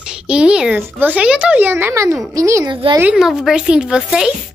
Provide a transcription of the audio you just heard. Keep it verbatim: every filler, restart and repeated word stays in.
E meninas, vocês já estão olhando, né, Manu? Meninas, olha o novo bercinho de vocês.